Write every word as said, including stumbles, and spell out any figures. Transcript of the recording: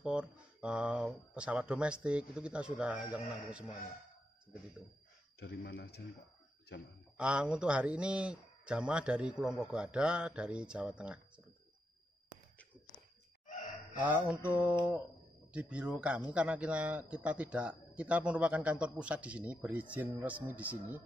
Uh, pesawat domestik itu kita sudah yang nanggung semuanya seperti itu. Dari mana aja nih, Pak, jamaah? Uh, untuk hari ini jamaah dari Kulon Progo ada, dari Jawa Tengah seperti itu. Uh, untuk di biro kami, karena kita kita tidak kita merupakan kantor pusat di sini, berizin resmi di sini.